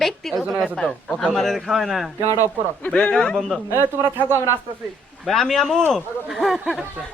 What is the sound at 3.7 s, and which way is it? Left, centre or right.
Speech, right.